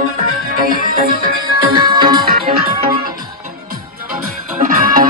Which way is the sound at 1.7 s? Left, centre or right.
Centre.